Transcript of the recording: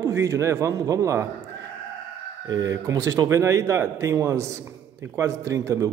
Pro vídeo, né? Vamos lá. Como vocês estão vendo aí, tem quase 30 mil.